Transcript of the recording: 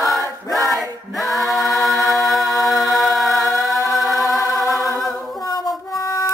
Right now.